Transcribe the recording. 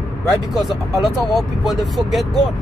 Right? Because a lot of our people, they forget God.